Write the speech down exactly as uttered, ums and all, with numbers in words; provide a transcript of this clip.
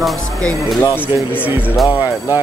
Last game of the The last game of the season. All right, nice.